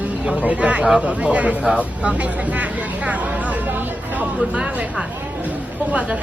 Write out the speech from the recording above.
ขอบคุณครับ ขอบคุณครับ ขอให้ชนะเลือกตั้งรอบนี้ ขอบคุณมากเลยค่ะ พวกเราจะ